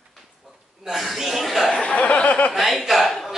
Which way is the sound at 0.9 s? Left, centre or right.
Centre.